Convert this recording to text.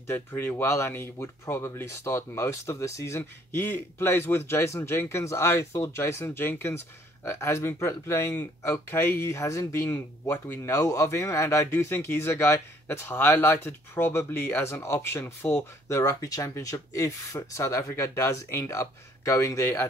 Did pretty well, and he would probably start most of the season. He plays with Jason Jenkins. I thought Jason Jenkins has been playing okay. He hasn't been what we know of him, and I do think he's a guy that's highlighted probably as an option for the Rugby Championship if South Africa does end up going there.